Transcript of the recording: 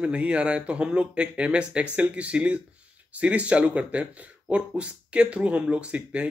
में नहीं आ रहा है तो हम लोग एक MS Excel की सीरीज चालू करते हैं और उसके थ्रू हम लोग सीखते हैं।